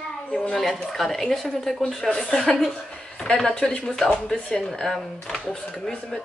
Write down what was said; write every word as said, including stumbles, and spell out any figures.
Leona lernt jetzt gerade Englisch im Hintergrund, stört euch da nicht. Ähm, natürlich musste auch ein bisschen ähm, Obst und Gemüse mit.